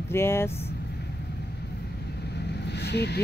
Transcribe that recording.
Grass. She.